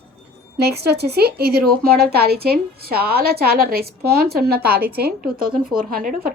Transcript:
Next వచ్చేసి ఇది rope model thali chain. చాలా చాలా రెస్పాన్స్ ఉన్న తాళీ చైన్, 2400 for.